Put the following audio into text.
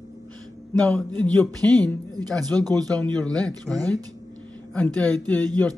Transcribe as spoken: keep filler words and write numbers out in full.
Now, your pain as well goes down your leg, right? And uh, the, your